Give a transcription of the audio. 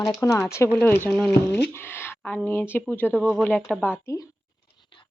এখনও আছে বলে ওই জন্য নিইনি। আর নিয়েছি পুজো দেবো বলে একটা বাতি।